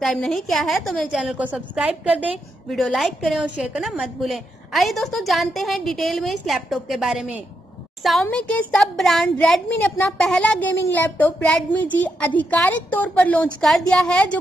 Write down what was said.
Subscribe नहीं किया है तो मेरे चैनल को सब्सक्राइब कर दें, वीडियो लाइक करें और शेयर करना मत भूलें। आइए दोस्तों जानते हैं डिटेल में इस लैपटॉप के बारे में। Xiaomi के सब ब्रांड Redmi ने अपना पहला gaming laptop Redmi G आधिकारिक तौर पर लॉन्च कर दिया है, जो